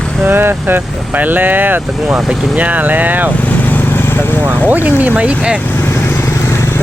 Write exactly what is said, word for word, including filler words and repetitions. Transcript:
เออเออไปแล้วตะงัวไปกินหญ้าแล้ว ตะงัวโอ้ยยังมีมาอีกเอ๊ะ.